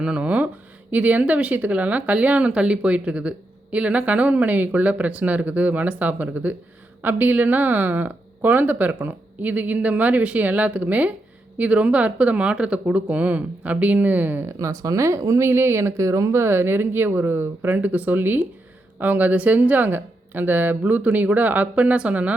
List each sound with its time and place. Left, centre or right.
0.0 s speech: centre
14.7 s speech: right
15.4 s speech: right